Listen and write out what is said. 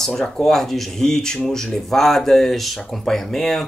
De acordes, ritmos, levadas, acompanhamento.